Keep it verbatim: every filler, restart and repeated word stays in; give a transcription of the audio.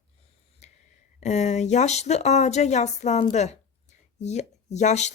Ee, yaşlı ağaca yaslandı. Yaşlı.